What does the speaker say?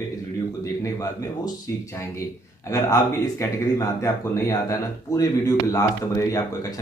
इस वीडियो को देखने के बाद में वो सीख जाएंगे। अगर आप भी इस कैटेगरी में आते हैं, आपको नहीं आता है ना, तो पूरे वीडियो के लास्ट तक बने रहिए, आपको एक अच्छा।